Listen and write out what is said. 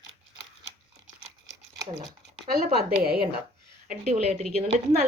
കണ്ടോ, നല്ല പതയായി കണ്ടോ, അടിപൊളിയായിട്ടിരിക്കുന്നുണ്ട്. ഇത്.